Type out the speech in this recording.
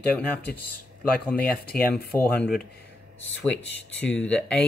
Don't have to, like on the FTM 400, switch to the A